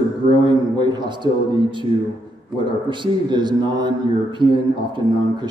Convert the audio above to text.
Growing white hostility to what are perceived as non-European, often non-Christian.